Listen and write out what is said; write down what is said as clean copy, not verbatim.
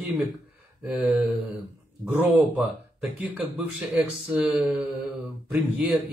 Академик Гропа, таких как бывший экс-премьер.